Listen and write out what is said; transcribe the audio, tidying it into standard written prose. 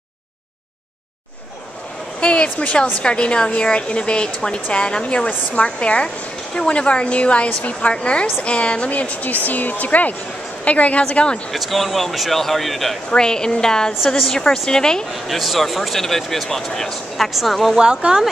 Hey, it's Michelle Scardino here at Innovate 2010. I'm here with SmartBear. They're one of our new ISV partners, and let me introduce you to Greg. Hey Greg, how's it going? It's going well, Michelle. How are you today? Great, and so this is your first Innovate? This is our first Innovate to be a sponsor, yes. Excellent. Well, welcome.